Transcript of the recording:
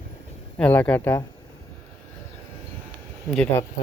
এলাকাটা, যেটা আপনার।